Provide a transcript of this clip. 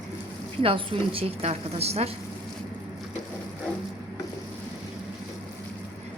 Pilav suyunu çekti arkadaşlar.